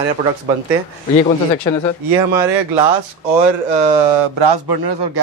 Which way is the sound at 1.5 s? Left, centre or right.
Centre.